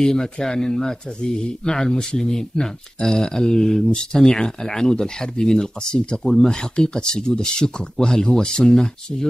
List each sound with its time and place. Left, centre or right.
0.0 s speech: centre